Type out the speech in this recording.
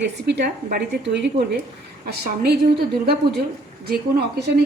রেসিপিটা বাড়িতে তৈরি করবে। আর সামনেই যেহেতু দুর্গাপুজো, যে কোনো অকেশনে।